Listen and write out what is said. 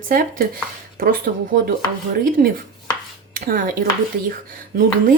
Рецепти просто в угоду алгоритмів і робити їх нудними.